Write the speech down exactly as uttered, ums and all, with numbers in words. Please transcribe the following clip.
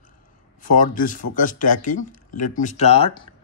For this focus stacking, let me start.